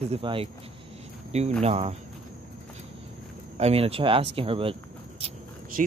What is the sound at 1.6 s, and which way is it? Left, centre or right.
Speech, right.